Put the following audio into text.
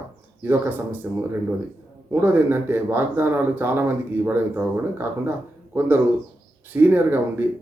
ఇదొక సమస్య రెండోది. మూడోది ఏంటంటే వాగ్దానాలు చాలామందికి ఇవ్వడం కాకుండా కొందరు సీనియర్గా ఉండి.